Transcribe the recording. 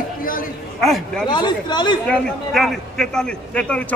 42, 43, 43, 43, 43।